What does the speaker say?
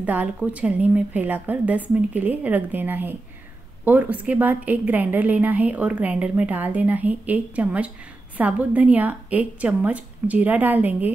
दाल को छलनी में फैलाकर 10 मिनट के लिए रख देना है। और उसके बाद एक ग्राइंडर लेना है और ग्राइंडर में डाल देना है 1 चम्मच साबुत धनिया, 1 चम्मच जीरा डाल देंगे।